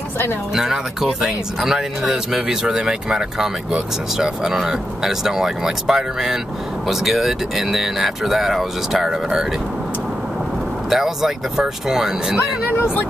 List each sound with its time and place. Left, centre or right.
1.2 s speech: centre
10.9 s speech: centre
12.4 s speech: left